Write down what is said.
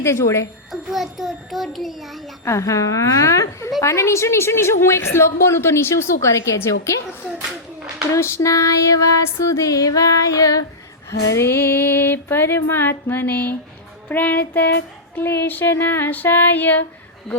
રીતે જોડે? હા, અને નિશુ, નિશુ, નિશુ, હું એક શ્લોક બોલું તો નિશુ શું કરે કહેજે, ઓકે? કૃષ્ણાય વાસુદેવાય હરે પરમાત્મને પ્રણત ક્લેશનાશાય.